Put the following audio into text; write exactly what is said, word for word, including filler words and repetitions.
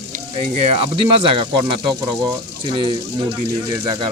Hingke abodima jaga Karnataka rogo chini Modi ni je jaga.